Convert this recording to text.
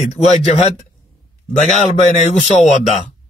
Waa jabhad, dagaal bayna igu soo wadaa.